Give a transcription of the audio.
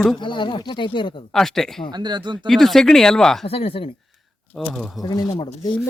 ಅಲ್ಲ, ಅದು ಅಷ್ಟೇ ಟೈಪೇ ಇರುತ್ತೆ ಅದು. ಅಷ್ಟೇ. ಅಂದ್ರೆ ಅದೊಂಥರ ಇದು ಸೆಗಣಿ ಅಲ್ವಾ? ಸಗಣಿ, ಸಗಣಿ. ಓಹೋ. ಸಗಣಿಯಿಂದ ಮಾಡೋದು ಇದು. ಇಲ್ಲ.